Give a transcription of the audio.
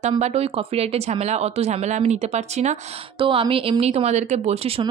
But ওই কপিরাইটের ঝামেলা, অত ঝামেলা আমি নিতে পারছি না। তো আমি এমনিই তোমাদেরকে বলছি, শোনো।